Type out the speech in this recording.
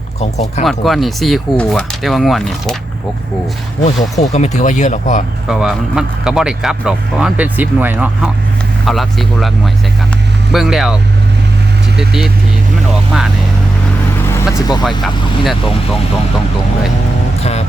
ของข้าง งวดก้อนนี่สี่คู่ว่ะแต่ว่างวดนี่หกคู่ โอ้ยหกคู่ก็ไม่ถือว่าเยอะหรอกพ่อ เพราะว่ามันก็บ่ได้กลับดอกเพราะมันเป็น10หน่วยเนาะเฮาเอาหลัก10กับหลักหน่วยใส่กัน เบิ่งแล้วสถิติที่มันออกมาเนี่ยมันสิบ่ค่อยกลับดอกมีแต่ตรงตรงตรงตรงตรงเลย อ๋อครับ